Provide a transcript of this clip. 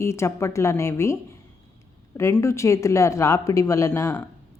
ఈ చప్పట్లు అనేవి రెండు చేతుల రాపిడి వలన.